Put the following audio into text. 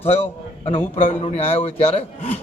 થયો અને હું પ્રવીણ આવ્યો હોય ત્યારે.